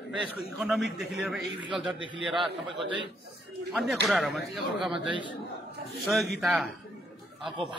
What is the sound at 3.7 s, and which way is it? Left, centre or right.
A man's voice, centre.